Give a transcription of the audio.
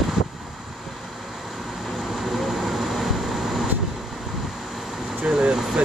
Trailer.